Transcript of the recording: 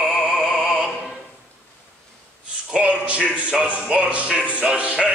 Скорчився, зморщився, ще.